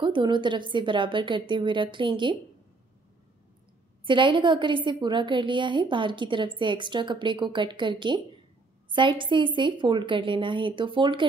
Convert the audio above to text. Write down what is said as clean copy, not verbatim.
को दोनों तरफ से बराबर करते हुए रख लेंगे। सिलाई लगाकर इसे पूरा कर लिया है। बाहर की तरफ से एक्स्ट्रा कपड़े को कट करके साइड से इसे फोल्ड कर लेना है। तो फोल्ड।